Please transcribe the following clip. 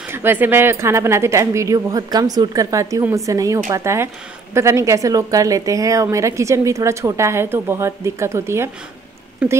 वैसे मैं खाना बनाते टाइम वीडियो बहुत कम शूट कर पाती हूँ, मुझसे नहीं हो पाता है, पता नहीं कैसे लोग कर लेते हैं। और मेरा किचन भी थोड़ा छोटा है तो बहुत दिक्कत होती है। तो।